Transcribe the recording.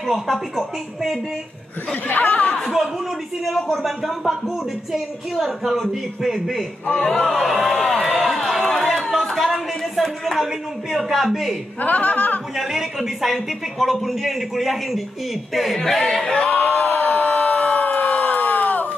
Loh, tapi kok ih pede. Gua bunuh di sini lo korban keempat, gua udah chain killer kalau di PB. Itu lihat lo sekarang dia nyesel dulu nggak minum pil KB. Karena gua punya lirik lebih saintifik walaupun dia yang dikuliahin di ITB.